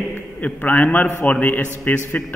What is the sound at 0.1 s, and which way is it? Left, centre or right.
A man's voice, left.